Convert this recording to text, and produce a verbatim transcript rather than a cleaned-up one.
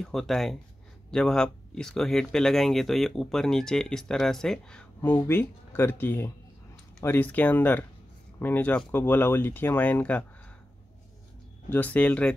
होता है। जब आप इसको हेड पे लगाएंगे तो ये ऊपर नीचे इस तरह से मूव भी करती है। और इसके अंदर मैंने जो आपको बोला वो लिथियम आयन का जो सेल रहता।